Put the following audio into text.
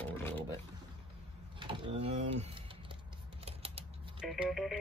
Forward a little bit.